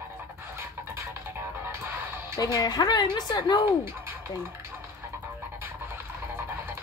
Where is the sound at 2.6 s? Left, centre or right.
Left.